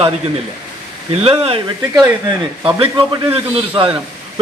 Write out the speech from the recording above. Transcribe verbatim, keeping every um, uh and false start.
സാധിക്കുന്നില്ല. ഇല്ലെന്ന് വെട്ടിക്കളയുന്നതിന് public property നിൽക്കുന്ന ഒരു സാധനം.